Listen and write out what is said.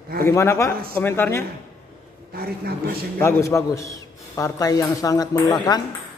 Bagaimana Pak komentarnya? Tarik nafas yang Bagus, bagus. Partai yang sangat melelahkan.